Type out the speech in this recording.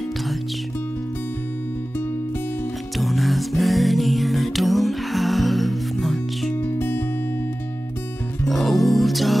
Touch. I don't have many and I don't have much. Oh, darling.